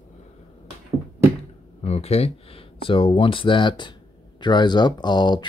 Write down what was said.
Okay, so once that dries up, I'll